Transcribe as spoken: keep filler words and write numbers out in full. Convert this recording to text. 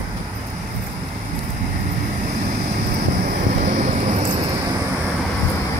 (no speech)